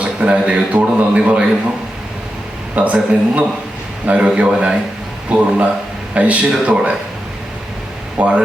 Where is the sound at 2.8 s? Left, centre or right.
Right.